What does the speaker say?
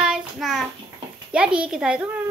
Guys, nah jadi kita itu.